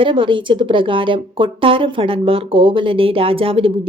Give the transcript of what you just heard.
വിവരമറിയിച്ചതു പ്രകാരം കൊട്ടാരം ഭടന്മാർ കോവലനെ രാജാവിന് മുന്നിൽ.